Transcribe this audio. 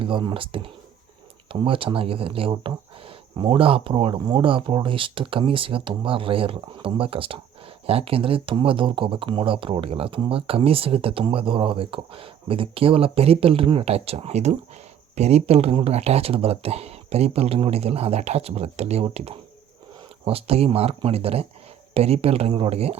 ಇದು ಮಾಡಿಸ್ತೀನಿ. ತುಂಬ ಚೆನ್ನಾಗಿದೆ ಲೇಔಟು. ಮೂಡ ಅಪ್ರೂವ್ಡ್. ಮೂಡ ಅಪ್ರೂವ್ಡ್ ಇಷ್ಟು ಕಮ್ಮಿ ಸಿಗೋದು ತುಂಬ ರೇರ್, ತುಂಬ ಕಷ್ಟ. ಯಾಕೆಂದರೆ ತುಂಬ ದೂರಕ್ಕೆ ಹೋಗ್ಬೇಕು ಮೂಡ ಅಪ್ರೂವ್ಡ್ಗೆಲ್ಲ. ತುಂಬ ಕಮ್ಮಿ ಸಿಗುತ್ತೆ, ತುಂಬ ದೂರ ಹೋಗಬೇಕು. ಇದು ಕೇವಲ peripheral ring attach. ಇದು peripheral ring road attached ಬರುತ್ತೆ. Peripheral ring road ಇದೆಯಲ್ಲ, ಅದು ಅಟ್ಯಾಚ್ ಬರುತ್ತೆ ಲೇಔಟ್ ಇದು. ಹೊಸ್ದಾಗಿ ಮಾರ್ಕ್ ಮಾಡಿದ್ದಾರೆ ಪೆರಿಫೆರಲ್ ರಿಂಗ್ ರೋಡ್ಗೆ.